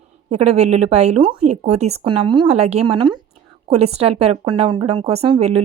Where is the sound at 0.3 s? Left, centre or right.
Right.